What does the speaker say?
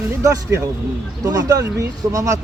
10 টাকা হবো। তোমার 10 20। তোমার।